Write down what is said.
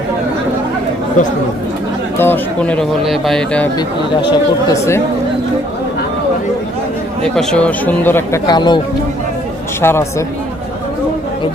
10-15 হলে বা এটা বিক্রির আশা করতেছে। এপাশেও সুন্দর একটা কালো সার আছে।